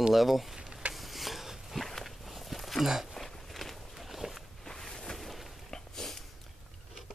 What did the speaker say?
Level.